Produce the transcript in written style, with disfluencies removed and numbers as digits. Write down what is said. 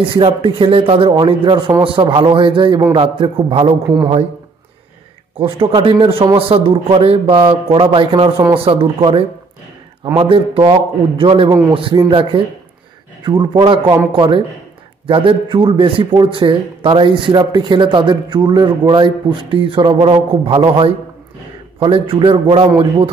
এই সিরাপটি খেলে তাদের অনিদ্রার সমস্যা ভালো হয়ে যায় এবং রাত্রে খুব ভালো ঘুম হয়। কোষ্ঠকাঠিন্যের সমস্যা দূর করে বা কড়া পায়খানার সমস্যা দূর করে। আমাদের ত্বক উজ্জ্বল এবং মসৃণ রাখে। চুল পড়া কম করে। যাদের চুল বেশি পড়ছে তারা এই সিরাপটি খেলে তাদের চুলের গোড়ায় পুষ্টি সরবরাহ খুব ভালো হয়, ফলে চুলের গোড়া মজবুত।